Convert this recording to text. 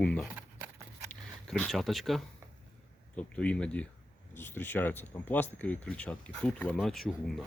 Крильчаточка. Тобто іноді зустрічаються там пластикові крильчатки, тут вона чугунна.